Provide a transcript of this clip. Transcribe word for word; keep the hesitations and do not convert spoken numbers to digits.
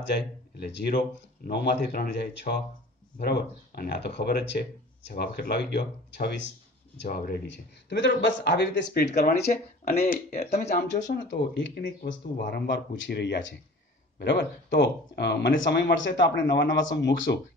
જાય એટલે જીરો, નવમાંથી ત્રણ જાય છ, બરાબર? અને આ તો ખબર જ છે, જવાબ કેટલો આવી ગયો? છવ્વીસ. જવાબ રેડી છે. તો મિત્રો, બસ આવી રીતે સ્પીડ કરવાની છે. અને તમે આમ જોશો ને તો એક ને એક વસ્તુ વારંવાર પૂછી રહ્યા છે, બરાબર? તો મને સમય મળશે તો આપણે નવા નવા સમ મૂકશું.